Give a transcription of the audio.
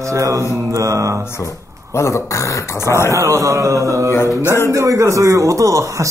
ちゃうんだ。そう。わざとカーッとかさ。なるほど、なるほど。何でもいいからそういう音を発